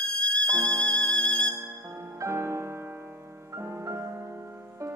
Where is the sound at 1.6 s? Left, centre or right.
Right.